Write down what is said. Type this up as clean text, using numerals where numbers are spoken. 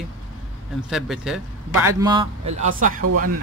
نثبته. بعد ما الأصح هو أن.